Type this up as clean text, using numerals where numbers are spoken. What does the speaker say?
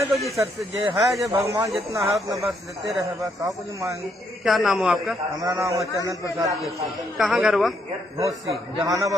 तो जी सर जे है, जो भगवान जितना है उतना बस देते रहे, बस और कुछ मांगे। क्या नाम हो आपका? हमारा नाम है चंदन प्रसाद केसरी। कहाँ घर हुआ? घोसी, जहानाबाद।